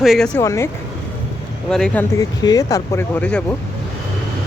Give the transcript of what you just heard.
হয়ে গেছে অনেক, এবার এখান থেকে খেয়ে তারপরে ঘরে যাব।